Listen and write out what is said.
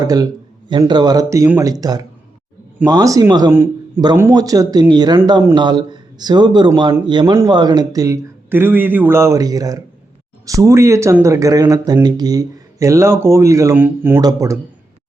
என்ற வரத்தையும் அளித்தார். மாசி மகம் பிரம்மோற்சவத்தின் இரண்டாம் நாள் சிவபெருமான் யமன் வாகனத்தில் திருவீதி உலா வருகிறார். சூரிய சந்திர கிரகணத்தன்னைக்கு எல்லா கோவில்களும் மூடப்படும்.